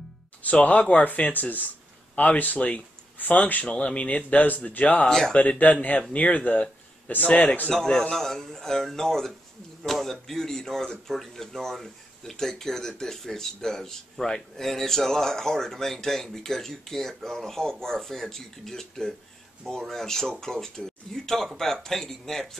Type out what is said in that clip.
So a hog wire fence is obviously functional. I mean, it does the job, but it doesn't have near the aesthetics of this. No, nor the beauty, nor the prettiness, nor the take care that this fence does. Right. And it's a lot harder to maintain because you can't, on a hog wire fence, you can just mow around so close to it. You talk about painting that